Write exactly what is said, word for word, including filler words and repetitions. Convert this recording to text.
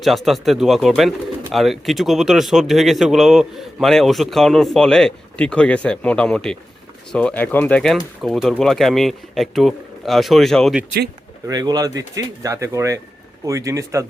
আস্তে আস্তে দোয়া করবেন। আর কিছু কবুতরের সর্দি হয়ে গেছে, ওগুলোও মানে ওষুধ খাওয়ানোর ফলে ঠিক হয়ে গেছে মোটামুটি। সো এখন দেখেন কবুতরগুলোকে আমি একটু সরিষাও দিচ্ছি, রেগুলার দিচ্ছি, যাতে করে ওই জিনিসটা।